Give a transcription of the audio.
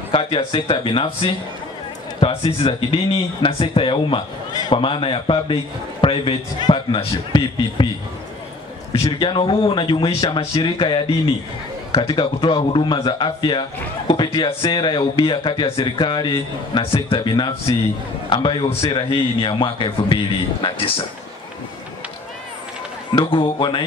Kati ya sekta binafsi, taasisi za kidini na sekta ya umma kwa maana ya Public Private Partnership PPP. Ushirikiano huu unajumuisha mashirika ya dini katika kutoa huduma za afya kupitia sera ya ubia kati ya serikali na sekta binafsi ambayo sera hii ni ya mwaka 2009. Ndugu wananchi.